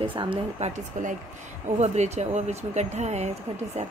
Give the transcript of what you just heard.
सामने पार्टीज को like over bridge है, ओवर ब्रिज में गड्ढा है, तो गड्ढे से आप।